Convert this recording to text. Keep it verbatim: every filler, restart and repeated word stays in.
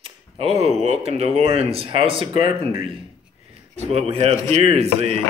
Hello, welcome to Lauren's House of Carpentry. So what we have here is a